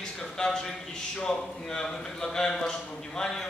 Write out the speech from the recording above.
Дисков также еще мы предлагаем вашему вниманию.